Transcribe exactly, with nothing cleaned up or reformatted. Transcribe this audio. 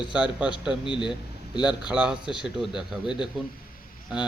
চার পাঁচটা মিলে পিলার খাড়া হচ্ছে, সেটাও দেখাবো। এই দেখুন।